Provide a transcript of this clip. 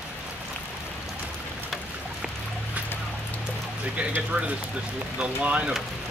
It gets rid of the line of